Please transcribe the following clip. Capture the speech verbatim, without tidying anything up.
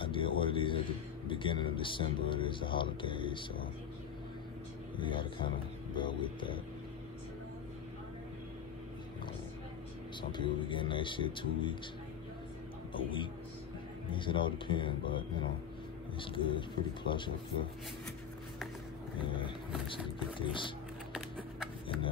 I did order these at the beginning of December. It is the holidays, so you gotta kinda bear with that. You know, some people be getting that shit two weeks, a week. I guess it all depends, but you know, it's good. It's pretty plush up here. Yeah, let me see, get this in there.